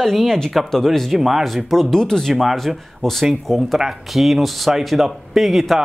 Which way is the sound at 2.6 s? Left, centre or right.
Centre.